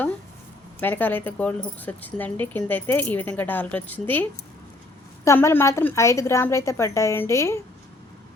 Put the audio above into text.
వెనకాలైతే gold hooks వచ్చిందండి. కింద అయితే ఈ విధంగా డాలర్ వచ్చింది. కమ్మలు మాత్రం 5 గ్రాములు అయితే పడ్డాయండి.